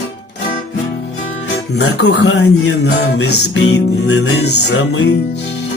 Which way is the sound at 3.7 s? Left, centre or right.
Left.